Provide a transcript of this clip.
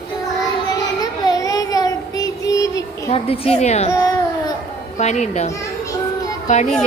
ഛർദിച്ചീനിയാ? പനിയുണ്ടോ? പനിയില്ലേ?